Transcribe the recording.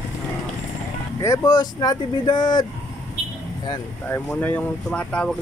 Eh, Boss Natividad. Yan, tayo muna yung tumatawag.